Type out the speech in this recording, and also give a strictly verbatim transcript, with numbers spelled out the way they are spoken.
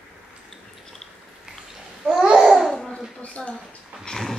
Ho trovato il posto adatto.